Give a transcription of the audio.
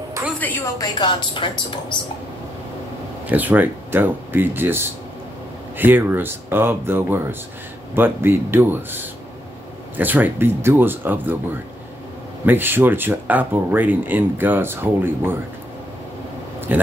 Prove that you obey God's principles. That's right. Don't be just hearers of the words, but be doers. That's right. Be doers of the word. Make sure that you're operating in God's holy word. And